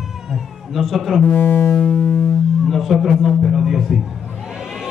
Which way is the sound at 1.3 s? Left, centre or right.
Left.